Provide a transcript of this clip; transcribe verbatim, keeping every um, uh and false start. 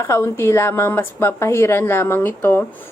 Kaunti lamang, mas papahiran lamang ito.